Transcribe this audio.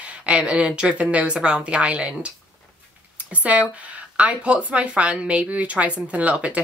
And had driven those around the island. So I put to my friend, maybe we try something a little bit